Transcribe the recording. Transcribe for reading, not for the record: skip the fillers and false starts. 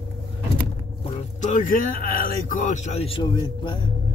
Protože, jelikož tady jsou větve.